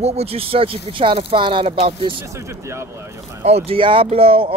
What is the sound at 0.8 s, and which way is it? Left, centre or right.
Speech, right.